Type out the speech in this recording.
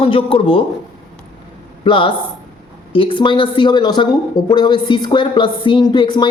যোগ করব, plus x minus C হবে লসাগু, ওপরে হবে c square plus c into x।